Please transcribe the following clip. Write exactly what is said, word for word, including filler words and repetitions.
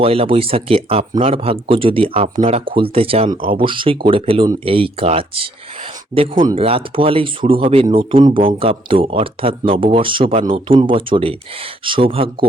পয়লা বৈশাখে আপনার ভাগ্য যদি আপনারা খুলতে চান, অবশ্যই করে ফেলুন এই কাজ। দেখুন, রাত পোহালেই শুরু হবে নতুন বঙ্গাব্দ, অর্থাৎ নববর্ষ বা নতুন বছরে সৌভাগ্য।